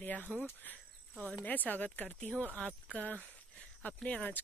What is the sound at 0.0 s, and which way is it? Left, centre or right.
Speech, left.